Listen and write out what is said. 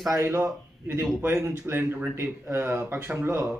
స్థాయిలో ఇది ఉపయోగించుకోలేనటువంటి పక్షంలో.